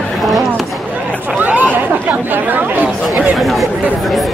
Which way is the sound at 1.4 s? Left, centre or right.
Right.